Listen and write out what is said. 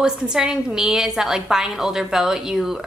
What's concerning to me is that like buying an older boat, you